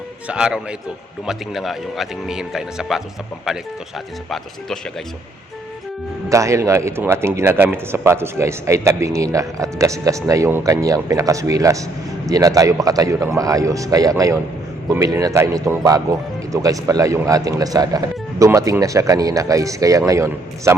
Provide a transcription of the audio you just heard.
Sa araw na ito, dumating na nga yung ating hinihintay na sapatos na pampalit ito sa ating sapatos. Ito siya, guys. Oh. Dahil nga itong ating ginagamit na sapatos, guys, ay tabingi na at gasgas na yung kanyang pinakaswilas. Hindi na tayo makatayo ng maayos. Kaya ngayon, bumili na tayo nitong bago. Ito, guys, pala yung ating Lazada. Dumating na siya kanina, guys. Kaya ngayon, sa